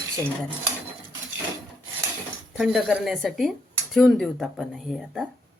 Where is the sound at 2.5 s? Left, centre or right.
Centre.